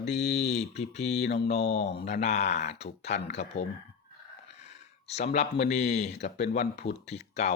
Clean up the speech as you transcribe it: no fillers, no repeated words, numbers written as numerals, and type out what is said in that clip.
ดีพี่ๆน้องๆนาๆทุกท่านครับผม สำหรับมื้อนี้ก็เป็นวันพุธที่